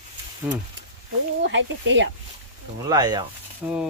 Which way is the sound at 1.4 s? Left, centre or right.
Right.